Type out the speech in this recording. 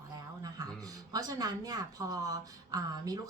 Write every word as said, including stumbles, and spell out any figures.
แล้วนะคะ อืม เพราะฉะนั้นเนี่ยพออามีลูก